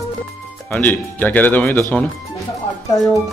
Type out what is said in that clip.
हाँ जी, क्या कह रहे थे मम्मी, दसो ना। आटा जो।